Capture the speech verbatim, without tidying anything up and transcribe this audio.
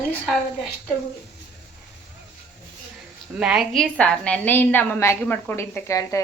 Maggi ಸಾರು. ನೆನ್ನೆಯಿಂದ ಅಮ್ಮ Maggi ಮಾಡ್ಕೊಡಿ ಅಂತ ಕೇಳ್ತಾ.